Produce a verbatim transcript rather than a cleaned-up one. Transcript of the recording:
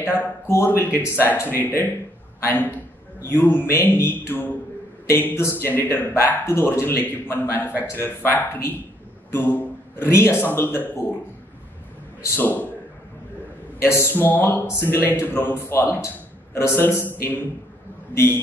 Entire core will get saturated and you may need to take this generator back to the original equipment manufacturer factory to reassemble the core. So a small single line to ground fault results in the